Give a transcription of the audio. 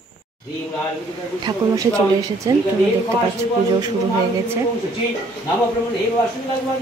ঠাকুরমশাই চলে এসেছেন, তোমরা দেখতে পাচ্ছ পুজো শুরু হয়ে গেছে।